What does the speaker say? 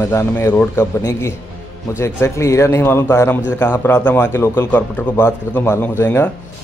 मैदान में रोड कब बनेगी, मुझे एग्जैक्टली एरिया नहीं मालूम ताहिरा मस्जिद कहाँ पर आता है, वहाँ के लोकल कॉर्पोरेटर को बात करें तो मालूम हो जाएगा।